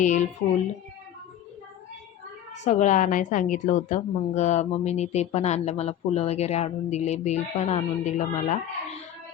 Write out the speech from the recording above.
Bell, फूल सगळं आणाय सांगितलं होतं. मग मम्मीनी ते पण आणलं मला, फुलं वगैरे आणून दिले, बेल पण आणून दिलं मला.